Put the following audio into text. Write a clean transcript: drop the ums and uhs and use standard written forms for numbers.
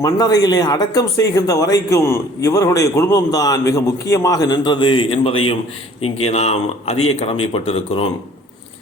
மண்ணறையிலே அடக்கம் செய்கின்ற வரைக்கும் இவர்களுடைய குடும்பம்தான் மிக முக்கியமாக நின்றது என்பதையும் இங்கே நாம் அறிய கடமைப்பட்டிருக்கிறோம்.